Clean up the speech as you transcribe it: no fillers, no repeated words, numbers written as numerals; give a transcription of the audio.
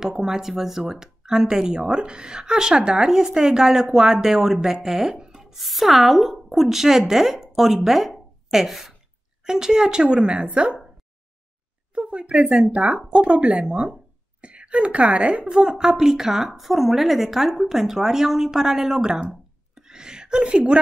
Cum ați văzut anterior, așadar este egală cu AD ori BE sau cu GD ori BF. În ceea ce urmează, vă voi prezenta o problemă în care vom aplica formulele de calcul pentru aria unui paralelogram. În figura